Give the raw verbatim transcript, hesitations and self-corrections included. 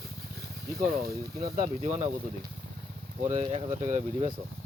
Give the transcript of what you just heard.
কি করো, কিনার দা ভিডিও বানাও কতদিন পরে এক হাজার টাকা ভিডিও বেচো।